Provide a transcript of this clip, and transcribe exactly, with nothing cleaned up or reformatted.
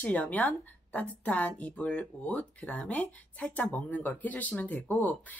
시려면 따뜻한 이불, 옷, 그 다음에 살짝 먹는 거 이렇게 해주시면 되고.